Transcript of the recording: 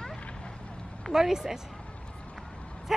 멀리 있어야지.